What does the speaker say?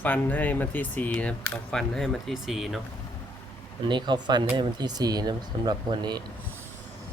ฟันให้มาที่4นะเขาฟันให้มาที่4เนาะ อันนี้เขาฟันให้มาที่4นะสำหรับวันนี้